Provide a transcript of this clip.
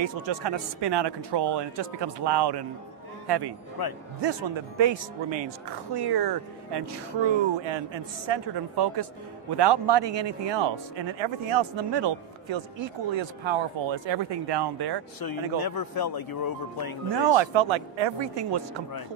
Bass will just kind of spin out of control and it just becomes loud and heavy. Right. This one, the bass remains clear and true and centered and focused without muddying anything else. And then everything else in the middle feels equally as powerful as everything down there. So you never felt like you were overplaying the bass? No, I felt like everything was completely